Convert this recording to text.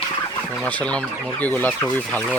তো মাশাআল্লাহ মুরগিগুলা খুবই ভালো।